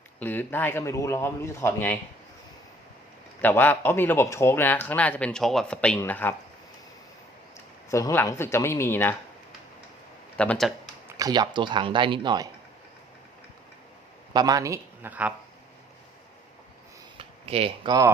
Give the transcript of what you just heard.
หรือได้ก็ไม่รู้ล้อไม่รู้จะถอดไง แต่ว่าอ๋อมีระบบโช้คด้วยนะ ข้างหน้าจะเป็นโช้คแบบสปริงนะครับ ส่วนข้างหลังรู้สึกจะไม่มีนะ แต่มันจะขยับตัวถังได้นิดหน่อย ประมาณนี้นะครับ โอเค ก็